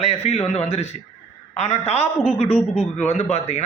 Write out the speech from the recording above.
பழைய ஃபீல் வந்து வந்துருச்சு. ஆனால் டாப்பு குக்கு டூப்பு குக்கு வந்து பார்த்தீங்கன்னா.